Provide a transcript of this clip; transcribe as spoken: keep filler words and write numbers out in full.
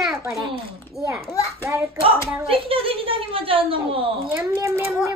これ。いや、丸くお団子。できたできた、ひまちゃんのも。やんみゃんみゃんみゃん。